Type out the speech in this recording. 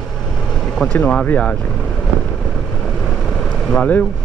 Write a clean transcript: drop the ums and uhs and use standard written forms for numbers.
E continuar a viagem. Valeu!